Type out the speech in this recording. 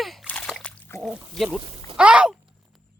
โอ้ เหยื่อหลุด อ้าว